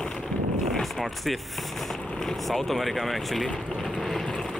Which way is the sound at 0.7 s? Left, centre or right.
Centre.